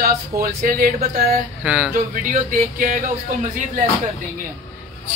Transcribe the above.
Wholesale rate बताया है। हाँ। जो वीडियो देख के आएगा उसको मजीद लेस कर देंगे।